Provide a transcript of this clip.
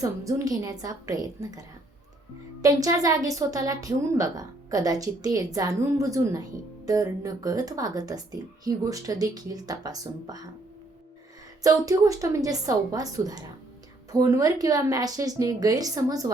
समजून घेण्याचा प्रयत्न करा. त्यांच्या जागी स्वतःला ठेवून बघा. कदाचित ते जाणून बुजून नाही तर नकळत वागत असतील. ही गोष्ट देखील तपासून पहा. चौथी गोष्ट म्हणजे संवाद सुधारा. फोनवर किंवा मॅसेजने गैरसमज.